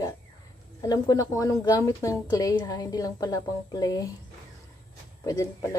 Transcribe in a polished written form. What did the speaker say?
Alam ko na kung anong gamit ng clay ha. Hindi lang pala pang play. Pwede pala.